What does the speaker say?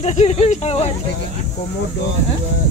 Dari pesawat. Digigit komodo.